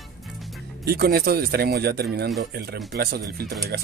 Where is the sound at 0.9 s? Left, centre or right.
Right.